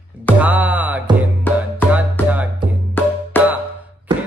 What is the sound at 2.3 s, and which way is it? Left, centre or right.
Music, centre.